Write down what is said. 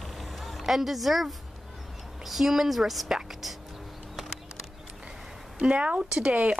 And deserve humans' respect. Now, today,